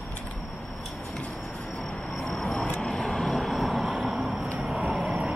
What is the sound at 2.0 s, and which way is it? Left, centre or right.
Train, centre.